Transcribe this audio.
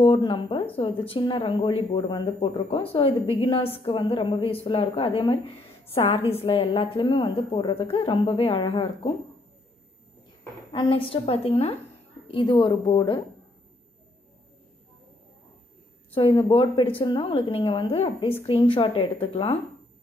Board number. So இது சின்ன rangoli board வந்து போட்டிருக்கோம். ஸோ இது பிகினர்ஸ்க்கு வந்து ரொம்பவே யூஸ்ஃபுல்லாக இருக்கும். அதே மாதிரி சாரீஸில் எல்லாத்துலேயுமே வந்து போடுறதுக்கு ரொம்பவே அழகாக இருக்கும். அண்ட் நெக்ஸ்ட்டு பார்த்தீங்கன்னா இது ஒரு போர்டு. ஸோ இந்த போர்டு பிடிச்சிருந்தா உங்களுக்கு நீங்கள் வந்து அப்படியே ஸ்க்ரீன்ஷாட் எடுத்துக்கலாம்.